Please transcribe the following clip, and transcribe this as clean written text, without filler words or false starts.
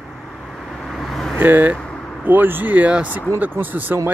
Hoje é a segunda construção mais